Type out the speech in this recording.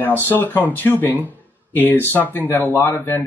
Now, silicone tubing is something that a lot of vendors